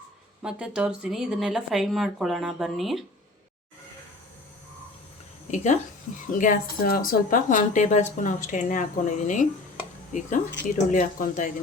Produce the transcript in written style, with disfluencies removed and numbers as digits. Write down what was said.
ಮತ್ತೆ ತೋರಿಸ್ತೀನಿ. ಇದನ್ನೆಲ್ಲ ಫ್ರೈ ಮಾಡ್ಕೊಳ್ಳೋಣ ಬನ್ನಿ. ಈಗ ಗ್ಯಾಸ್ ಸ್ವಲ್ಪ 1 ಟೇಬಲ್ ಸ್ಪೂನ್ ಅಷ್ಟು ಎಣ್ಣೆ ಹಾಕ್ಕೊಂಡಿದ್ದೀನಿ. ಈಗ ಈರುಳ್ಳಿ ಹಾಕ್ಕೊತಾ ಇದ್ದೀನಿ.